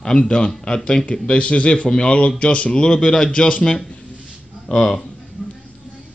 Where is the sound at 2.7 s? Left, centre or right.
Left.